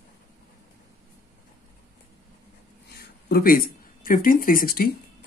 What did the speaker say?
Rupees 15,360.